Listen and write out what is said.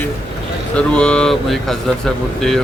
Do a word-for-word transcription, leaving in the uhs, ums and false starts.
सर्व म्हणजे खासदार साहेब होते.